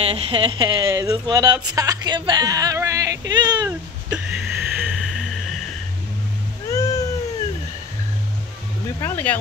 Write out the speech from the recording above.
This is what I'm talking about right here. We probably got